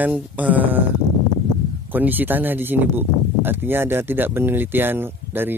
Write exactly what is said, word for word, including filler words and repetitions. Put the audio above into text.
Uh, kondisi tanah di sini, Bu, artinya ada tidak penelitian dari